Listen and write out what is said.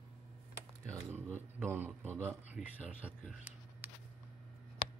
Cihazımızı download moda bilgisayara takıyoruz.